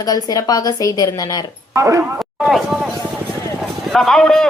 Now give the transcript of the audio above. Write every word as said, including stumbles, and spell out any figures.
சிறப்பாக செய்திருந்தனர். மாவுடு.